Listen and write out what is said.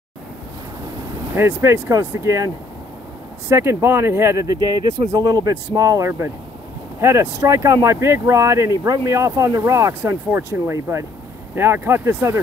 Hey, Space Coast again. Second bonnethead of the day. This one's a little bit smaller, but had a strike on my big rod and he broke me off on the rocks, unfortunately. But now I caught this other